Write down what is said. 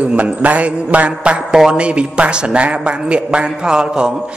មិនដែលបានប៉ះពាល់នៃវិបស្សនាបានមគ្គបានផលផង។